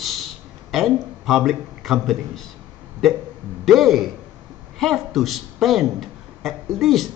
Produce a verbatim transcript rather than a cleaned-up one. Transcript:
And public companies that they have to spend at least.